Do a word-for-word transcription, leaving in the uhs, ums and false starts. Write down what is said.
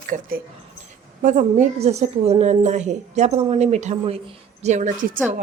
करते. बघा, मीठ जसं पूर्ण अन्न आहे, ज्याप्रमाणे मिठामुळे जेवणाची चव.